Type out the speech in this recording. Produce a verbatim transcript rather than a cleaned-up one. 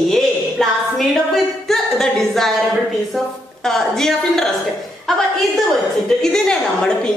A plasmid with the desirable piece of gene of interest. അപ്പൊ ഇത് വെച്ചിട്ട് ഇതിനെ നമ്മൾ.